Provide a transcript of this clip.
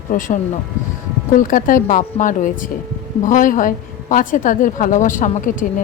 প্রসন্ন। কলকাতায় বাপ মা রয়েছে, ভয় হয় পাছে তাদের ভালোবাসা আমাকে টেনে।